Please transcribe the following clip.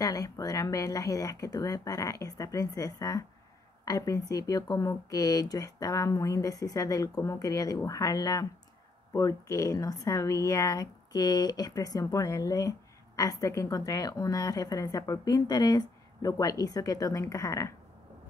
Les podrán ver las ideas que tuve para esta princesa. Al principio como que yo estaba muy indecisa del cómo quería dibujarla, porque no sabía qué expresión ponerle, hasta que encontré una referencia por Pinterest, lo cual hizo que todo encajara.